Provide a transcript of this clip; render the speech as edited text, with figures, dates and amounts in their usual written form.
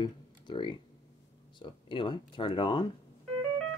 3. So anyway, turn it on.